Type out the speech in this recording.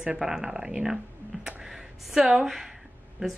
Ser para nada, you know? So, let's.